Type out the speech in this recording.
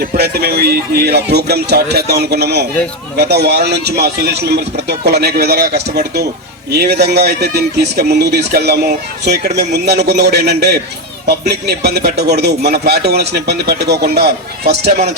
ఎప్పుడైతే మేము ఇలా ప్రోగ్రామ్ స్టార్ట్ చేద్దాం అనుకున్నామో, గత వారం నుంచి మా అసోసియేషన్ మెంబర్స్ ప్రతి ఒక్కరు అనేక విధాలుగా కష్టపడుతూ ఏ విధంగా అయితే దీన్ని ముందుకు తీసుకెళ్దాము. సో ఇక్కడ మేము ముందు అనుకుంది కూడా ఏంటంటే, పబ్లిక్ని ఇబ్బంది పెట్టకూడదు, మన ఫ్లాట్ ఓనర్స్ని ఇబ్బంది పెట్టుకోకుండా ఫస్ట్ టైం మనం.